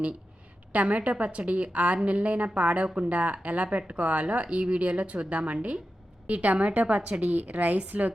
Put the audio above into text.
Tomato పచ్చడి 6 నెలలైనా పాడవకుండా ఎలా పెట్టుకోవాలో ఈ వీడియోలో చూద్దామండి. ఈ టమాటో పచ్చడి రైస్లో.